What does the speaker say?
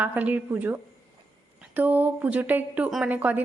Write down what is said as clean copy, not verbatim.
মা কালীর পুজো। তো পুজোটা একটু মানে কদিন।